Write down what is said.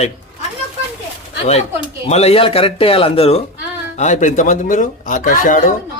Right, మళ్ళీ ఇయ్యాలి, correct వేయాలి అందరూ. ఇప్పుడు ఎంతమంది మీరు? ఆకాష్ ఆడు.